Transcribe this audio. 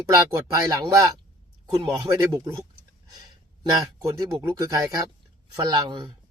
ปรากฏภายหลังว่า คุณหมอไม่ได้บุกรุก นะคนที่บุกรุกคือใครครับ ฝรั่ง